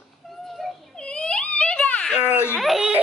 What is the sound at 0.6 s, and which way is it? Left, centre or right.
Baby cry, centre.